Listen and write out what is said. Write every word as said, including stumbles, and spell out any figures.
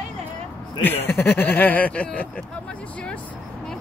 Stay there. How much is yours?